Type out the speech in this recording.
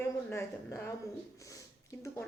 এমন না আইতাম না আমু, কিন্তু।